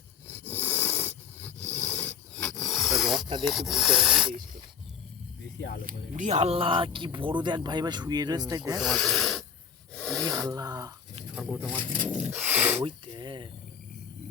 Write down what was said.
রডটা দিয়ে একটু ঘুরতে দেখিস তো। বেশি আলো করে। উরি আল্লাহ, কি বড় দেখ ভাই, ভাই শুয়ে রয়েছে তাই দেখ। উরি আল্লাহ, আর গোতা মাছ। ওই দেখ।